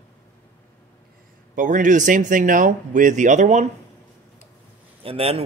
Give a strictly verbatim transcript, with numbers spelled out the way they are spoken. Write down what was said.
But we're gonna do the same thing now with the other one, and then